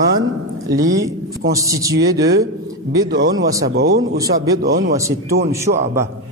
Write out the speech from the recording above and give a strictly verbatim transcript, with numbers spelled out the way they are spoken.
Li constitué de bid'un wa sab'un ou soit bid'un wa sittun shu'ba.